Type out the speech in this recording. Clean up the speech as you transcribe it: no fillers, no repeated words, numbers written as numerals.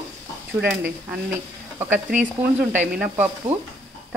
చూడండి, అన్నీ ఒక 3 స్పూన్స్ ఉంటాయి మినపప్పు.